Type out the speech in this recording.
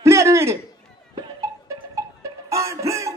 Play the rhythm. I'm playing.